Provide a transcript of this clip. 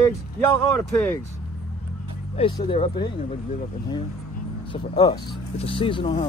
Y'all are the pigs. They said they were up in here. Ain't nobody live up in here. Except for us. It's a seasonal home.